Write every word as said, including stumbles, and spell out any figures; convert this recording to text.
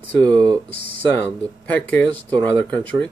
To send package to another country.